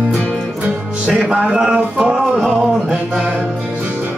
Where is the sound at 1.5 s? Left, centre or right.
Centre.